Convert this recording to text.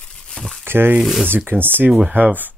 Okay, as you can see, we have